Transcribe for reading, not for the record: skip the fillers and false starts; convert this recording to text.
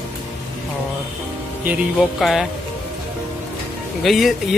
और ये रीबॉक का है। गई ये।